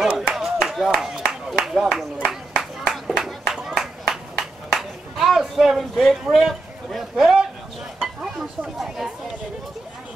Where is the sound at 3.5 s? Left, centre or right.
Centre.